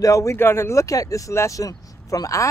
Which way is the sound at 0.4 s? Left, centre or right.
Left.